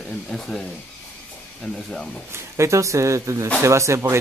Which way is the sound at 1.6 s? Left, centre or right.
Centre.